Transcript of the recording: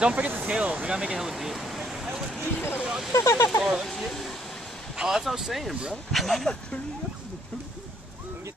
Don't forget the tail. We gotta make it hella deep. Oh, that's what I was saying, bro.